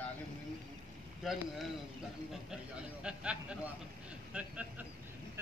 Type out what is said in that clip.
Dan entek kok gayane kok. Wah.